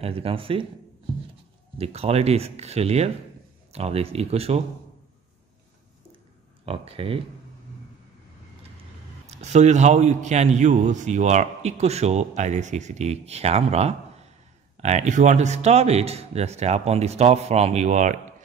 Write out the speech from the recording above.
As you can see, the quality is clear of this Echo Show. Okay. So this is how you can use your Echo Show as a CCTV camera. And if you want to stop it, just tap on the stop from your